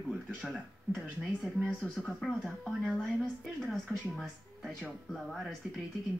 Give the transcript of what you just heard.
Gulti šalia. Dažnai sėkmė susuka protą, o nelaimės išdrasko šeimas. Tačiau Lavaras stipriai tikinti.